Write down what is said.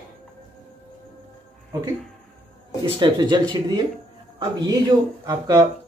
Okay, इस type से जल छींट दिए। अब ये जो आपका